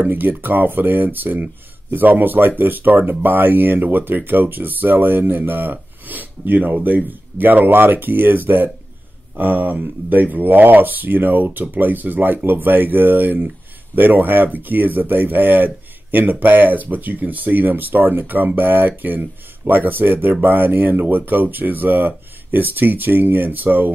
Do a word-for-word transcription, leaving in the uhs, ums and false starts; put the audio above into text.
To get confidence, and it's almost like they're starting to buy into what their coach is selling. And, uh, you know, they've got a lot of kids that um, they've lost, you know, to places like La Vega, and they don't have the kids that they've had in the past, but you can see them starting to come back. And like I said, they're buying into what coach is, uh, is teaching. And so